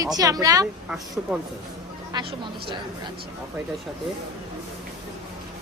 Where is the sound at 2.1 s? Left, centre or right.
Centre.